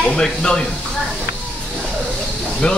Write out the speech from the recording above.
We'll make millions.